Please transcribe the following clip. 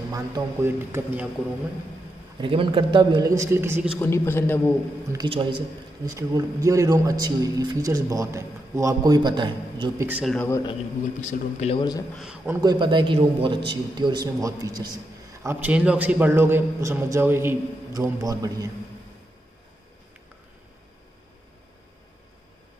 मानता हूँ, कोई दिक्कत नहीं है आपको रोम में, रिकमेंड करता भी हूँ, लेकिन स्टिल किसी किसी को नहीं पसंद है वो उनकी चॉइस है। स्टिल वो ये वाली रोम अच्छी हुई, फीचर्स बहुत है, वो आपको भी पता है। जो पिक्सल लवर, जो गूगल पिक्सल रोम के लवर्स हैं उनको भी पता है कि रोम बहुत अच्छी होती है और इसमें बहुत फीचर्स हैं। आप चेंज लॉग्स ही पढ़ लोगे तो समझ जाओगे कि रोम बहुत बढ़िया है।